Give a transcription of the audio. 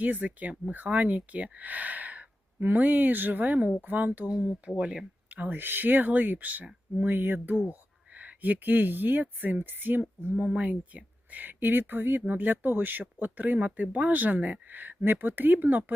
Фізики, механіки. Ми живемо у квантовому полі, але ще глибше ми є дух, який є цим всім в моменті. І, відповідно, для того, щоб отримати бажане, не потрібно.